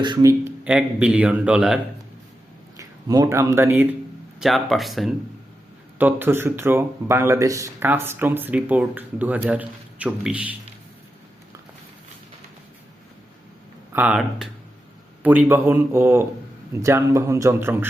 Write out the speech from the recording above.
.1 billion dollar, মোট আমদানির 4%। তথ্যসূত্র Bangladesh customs report 2024। 8, পরিবহন ও যানবাহন যন্ত্রাংশ।